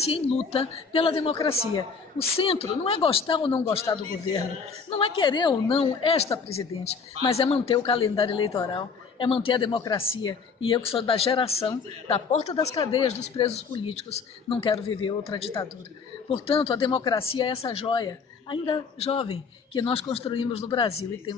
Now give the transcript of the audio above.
Em luta pela democracia. O centro não é gostar ou não gostar do governo, não é querer ou não esta presidente, mas é manter o calendário eleitoral, é manter a democracia. E eu, que sou da geração da porta das cadeias dos presos políticos, não quero viver outra ditadura. Portanto, a democracia é essa joia, ainda jovem, que nós construímos no Brasil e temos.